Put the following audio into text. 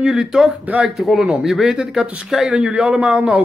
Jullie toch, draai ik de rollen om. Je weet het, ik heb de schijt aan jullie allemaal. Nou.